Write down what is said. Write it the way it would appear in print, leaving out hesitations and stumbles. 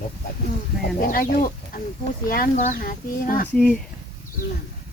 แม่น เป็นอายุอันผู้เสียอันบ่หาปีเนาะ 54 นั่น